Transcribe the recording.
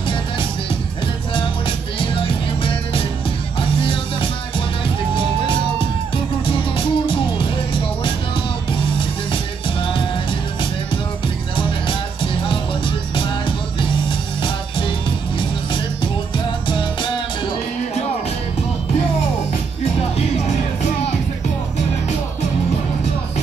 Get that shit. Anytime when you feel like you ready, I see on the flag when I keep going up. Go, go, go, go, go, go, hey, going up. In the same slide, in the same little thing. They wanna ask me how much is my body. I think it's a simple type of family. Yo, yo, Itä, Helsinki, se kohtelee kohta mun.